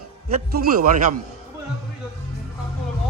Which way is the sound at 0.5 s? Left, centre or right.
Right.